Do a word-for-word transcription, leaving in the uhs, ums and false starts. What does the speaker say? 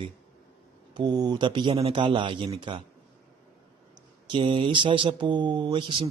που τα πηγαίνανε καλά γενικά. Και ίσα ίσα που έχει